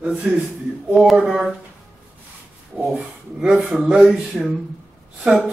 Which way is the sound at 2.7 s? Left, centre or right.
Centre.